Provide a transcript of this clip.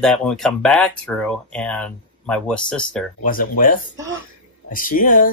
That when we come back through and my wuss sister wasn't with, she is.